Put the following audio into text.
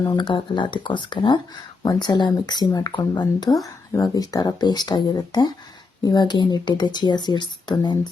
ನುಣ್ಣಗಾಗಲ್ಲ, ಅದಕ್ಕೋಸ್ಕರ ಒಂದ್ಸಲ ಮಿಕ್ಸಿ ಮಾಡ್ಕೊಂಡು ಬಂದು ಇವಾಗ ಈ ಥರ ಪೇಸ್ಟ್ ಆಗಿರುತ್ತೆ. ಇವಾಗ ಏನಿಟ್ಟಿದ್ದೆ ಚಿಯಾ ಸೀಡ್ಸ್.